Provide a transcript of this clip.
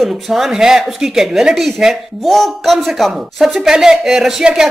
नुकसान है, उसकी कैजुअलिटीज है, वो कम से कम हो। सबसे पहले रशिया क्या